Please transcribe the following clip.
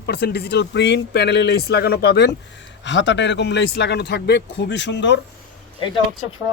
Percent digital print, প্যানেলে less লাগানো পাবেন, হাতাটা এরকম লেস লাগানো থাকবে, খুবই সুন্দর। এটা হচ্ছে।